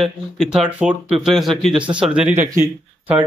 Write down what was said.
कि third fourth preference रखी, जैसे सर्जरी रखी थर्ड।